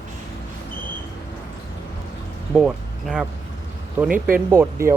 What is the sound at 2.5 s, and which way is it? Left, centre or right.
Speech, centre.